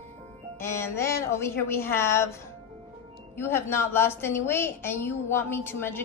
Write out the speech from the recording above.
And then over here we have, you have not lost any weight and you want me to magically